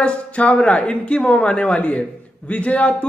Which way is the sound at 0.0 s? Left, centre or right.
Left.